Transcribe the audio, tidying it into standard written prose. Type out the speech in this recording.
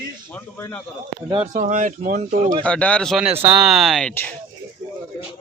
1860 Montu. 1860.